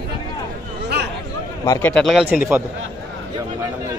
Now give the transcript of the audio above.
Market ఎట్లా కలిసింది పొద్దు?